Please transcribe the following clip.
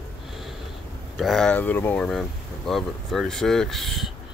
Bad little mower, man. I love it. 36.